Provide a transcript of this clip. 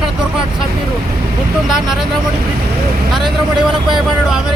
దొరకట్టు చంపిరు గుర్తుందా? నరేంద్ర మోడీ వాళ్ళకి భయపడ్డాడు.